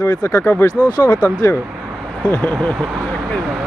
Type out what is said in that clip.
Как обычно. Ну что вы там делаете?